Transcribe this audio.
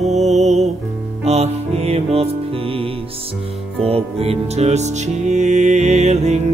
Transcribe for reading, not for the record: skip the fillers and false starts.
Hope, a hymn of peace for winter's chilling.